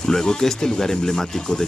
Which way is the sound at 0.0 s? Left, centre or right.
Centre.